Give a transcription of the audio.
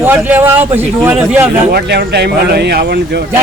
Vote લેવા આવો પછી જોવા નથી આવતા. વોટ લેવાનો ટાઈમ મળે, અહીં આવવાનું.